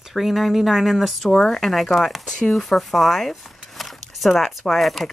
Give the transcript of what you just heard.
$3.99 in the store, and I got 2 for $5. So that's why I picked